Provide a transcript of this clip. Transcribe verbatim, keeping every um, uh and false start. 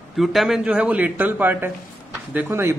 प्यूटामेन जो है वो लेटरल पार्ट है, देखो ना ये।